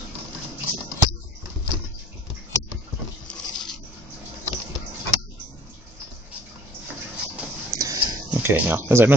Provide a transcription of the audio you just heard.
Okay, now, as I